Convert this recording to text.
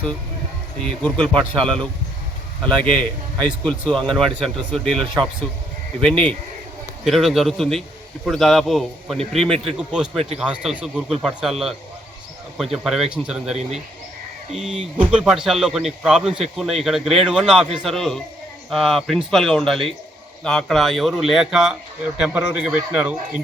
ఈ గురుకుల పాఠశాలలు, అలాగే high schools, anganwadi centres, dealer shops ఇవన్నీ తిరగడం జరుగుతుంది. ఇప్పుడు దాదాపు కొన్ని pre matric, post matric hostels, గురుకుల పాఠశాలలో కొంచెం పర్యవేక్షించడం జరిగింది. ఈ గురుకుల పాఠశాలలో కొన్ని ప్రాబ్లమ్స్ ఎక్కువ ఉన్నాయి. ఇక్కడ గ్రేడ్ 1 ఆఫీసరు ప్రిన్సిపల్గా ఉండాలి. అక్కడ ఎవరు లేక టెంపరీగా పెట్టినారు.